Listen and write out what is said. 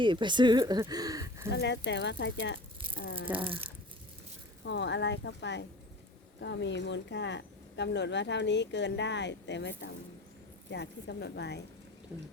ไปซื้อ ก็แล้วแต่ว่าใครจะ จ้า ห่ออะไรเข้าไป ก็มีมูลค่ากำหนดว่าเท่านี้เกินได้ แต่ไม่ต่ำจากที่กำหนดไว้